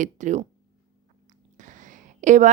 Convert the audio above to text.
ক্ষেত্রেও। এবার।